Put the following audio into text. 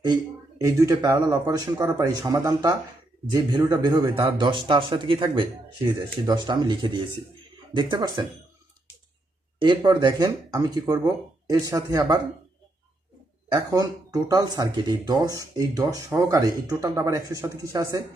এই দুইটা parallel operation করার পর এই সমাধানটা যে ভ্যালুটা বের হবে তার 10 তার সাথে কি থাকবে সিরিজে, সেই 10টা আমি লিখে দিয়েছি, দেখতে পাচ্ছেন? এরপর দেখেন আমি কি করব, এর সাথে আবার এখন টোটাল সার্কিট এই 10 সহকারে এই টোটালটা আবার 100-র সাথে কিসে আছে?